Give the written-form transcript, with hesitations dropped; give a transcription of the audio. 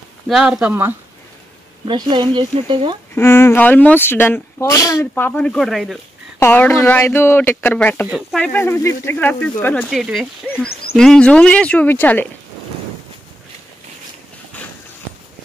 జాగ్రత్త అమ్మా, బ్రష్లో ఏం చేసినట్టేగా. Almost done. Powder అనేది పాపానికి కూడా రాయదు, పౌడర్ రాయదు, టిక్కర్ పెట్టదు. పై పైన లిప్స్టిక్ రాసి తీసుకొని వచ్చేటివి. నేను జూమ్ చేసి చూపించాలి.